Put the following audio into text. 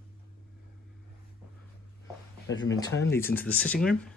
Bedroom in turn leads into the sitting room.